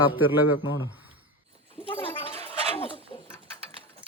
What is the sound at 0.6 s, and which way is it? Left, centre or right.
Speech, left.